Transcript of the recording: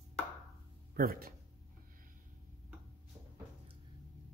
Perfect.